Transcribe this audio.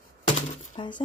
반사.